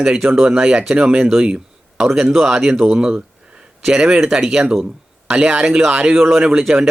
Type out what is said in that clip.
കഴിച്ചുകൊണ്ട് വന്നാൽ ഈ അച്ഛനും അമ്മയും എന്തോ ചെയ്യും? അവർക്ക് എന്തോ ആദ്യം തോന്നുന്നത്? ചിരവയെടുത്ത് അടിക്കാൻ തോന്നും. അല്ലെ ആരെങ്കിലും ആരോഗ്യമുള്ളവനെ വിളിച്ച് അവന്റെ